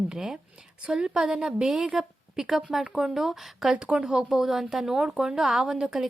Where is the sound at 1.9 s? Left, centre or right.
Centre.